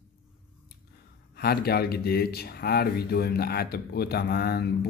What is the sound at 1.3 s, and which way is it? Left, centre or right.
Speech, left.